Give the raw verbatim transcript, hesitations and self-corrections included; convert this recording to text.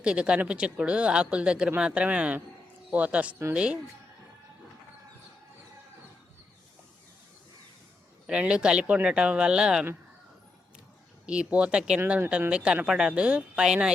ఇది కనుపు చిక్కుడు, ఆకుల దగ్గర మాత్రమే పూత వస్తుంది. రెండు కలిపి ఉండటం వల్ల ఈ పూత కింద ఉంటుంది, కనపడదు. పైన.